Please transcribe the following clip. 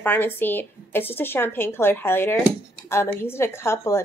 Farmacy. It's just a champagne colored highlighter. I've used it a couple of